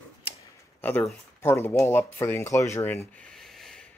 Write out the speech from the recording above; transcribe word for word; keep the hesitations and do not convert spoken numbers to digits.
other part of the wall up for the enclosure, and